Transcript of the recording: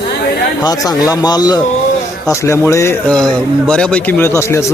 हा चांगला माल असल्यामुळे बऱ्यापैकी मिळत असल्याचं.